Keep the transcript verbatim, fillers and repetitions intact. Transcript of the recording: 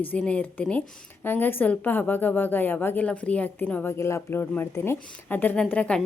ಬ್ಯುಸಿನೇ ಇರ್ತೀನಿ. ಹಂಗಾಗಿ ಸ್ವಲ್ಪ ಅವಾಗವಾಗ ಯಾವಾಗೆಲ್ಲ ಫ್ರೀ ಆಗ್ತೀನೋ ಅವಾಗೆಲ್ಲ ಅಪ್ಲೋಡ್ ಮಾಡ್ತೀನಿ. ಅದರ ನಂತರ.